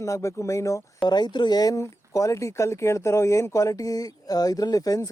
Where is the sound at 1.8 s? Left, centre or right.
Left.